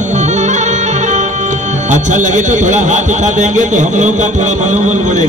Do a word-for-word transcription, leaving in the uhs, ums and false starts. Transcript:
अच्छा लगे तो थोड़ा हाथ उठा देंगे तो हम लोगों का थोड़ा मनोबल बढ़ेगा।